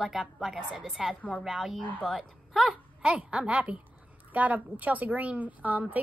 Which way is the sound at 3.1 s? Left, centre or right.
Right.